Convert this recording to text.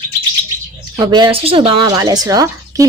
ဟုတ်ပြီအဲ့တော့စုစုပေါင်းကဘာလဲဆိုတော့ကီ